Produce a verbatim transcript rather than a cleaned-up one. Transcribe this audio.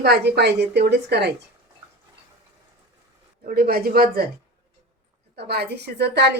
भाजी पाहिजे तेवढीच करायची. एवढी भाजी बाद झाली. आता भाजी शिजत आली.